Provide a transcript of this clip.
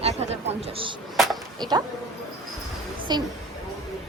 1050। এটা সেম।